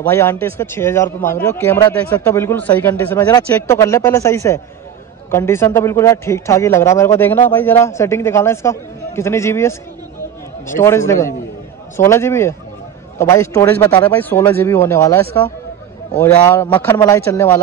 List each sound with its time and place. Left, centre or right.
0.0 s a man's voice: centre